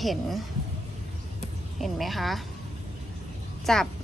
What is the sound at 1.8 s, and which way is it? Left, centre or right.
Speech, centre.